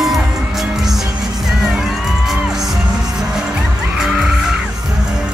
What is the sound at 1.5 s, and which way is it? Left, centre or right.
Music, centre.